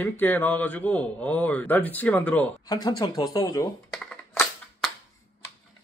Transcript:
재밌게 나와가지고 날 미치게 만들어. 한 탄창 더 쏴보죠.